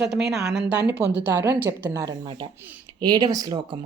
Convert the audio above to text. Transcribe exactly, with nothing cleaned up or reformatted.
శాశ్వతమైన ఆనందాన్ని పొందుతారు అని చెప్తున్నారనమాట. ఏడవ శ్లోకము.